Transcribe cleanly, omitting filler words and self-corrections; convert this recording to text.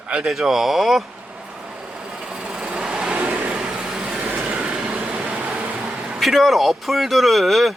잘 되죠. 필요한 어플들을